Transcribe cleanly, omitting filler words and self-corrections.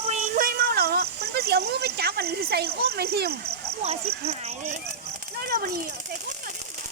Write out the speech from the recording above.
เฮ้ยเมาเหล้าเนาะ มันไปสิเอามือไปจับอันใส่โคมแม่ทิม หัวชิบหายเลย แล้วบัดนี้ใส่โคม